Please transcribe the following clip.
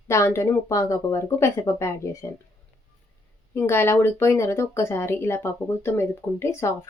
దాంతోనే 3/4 కప్పు వరకు పెసరపప్పు యాడ్ చేశాను. ఇంకా ఇలా ఉడికిపోయిన తర్వాత ఒక్కసారి ఇలా పప్పు గుత్తం మెదుపుకుంటే సాఫ్ట్.